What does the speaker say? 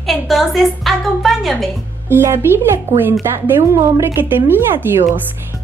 Entonces, acompáñame. La Biblia cuenta de un hombre que temía a Dios.